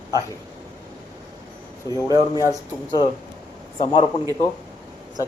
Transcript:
आहे. सो एवढ्यावर मी आज तुमचं समारोपण घेतो.